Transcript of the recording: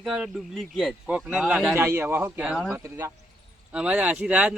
Duplicate. કોકને લાલચાઈ હવે હું કે ભત્રીજા. અમારે આશી રાત.